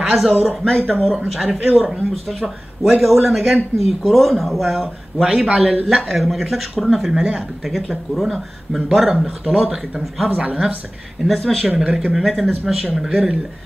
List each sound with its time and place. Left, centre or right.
0.0 s speech: centre
10.3 s speech: right
11.2 s speech: centre